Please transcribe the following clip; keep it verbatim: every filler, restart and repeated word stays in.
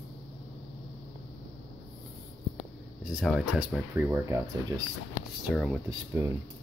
This is how I test my pre-workouts. I just stir them with a spoon.